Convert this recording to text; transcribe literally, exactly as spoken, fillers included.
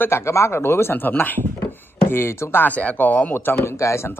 Tất cả các bác là đối với sản phẩm này thì chúng ta sẽ có một trong những cái sản phẩm.